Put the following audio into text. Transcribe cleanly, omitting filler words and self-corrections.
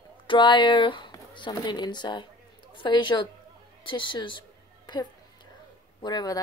Dryer, something inside. Facial tissues, pip, whatever that.